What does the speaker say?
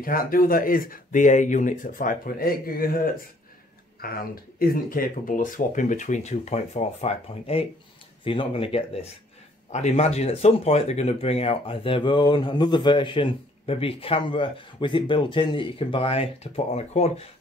Can't do that is the AUnit's at 5.8 gigahertz and isn't capable of swapping between 2.4 and 5.8, so you're not going to get this. I'd imagine at some point they're going to bring out their own, another version, maybe a camera with it built in that you can buy to put on a quad.